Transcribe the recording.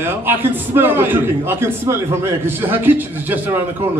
I can smell the cooking. I can smell it from here because her kitchen is just around the corner.